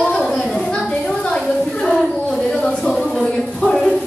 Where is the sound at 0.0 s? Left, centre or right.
Centre.